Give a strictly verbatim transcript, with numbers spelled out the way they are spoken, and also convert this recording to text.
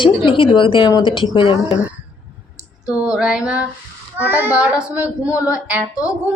দেখি দু একদিনের মধ্যে ঠিক হয়ে যাবে। তো রাইমা হঠাৎ বারোটার সময় ঘুমোলো, এত ঘুম।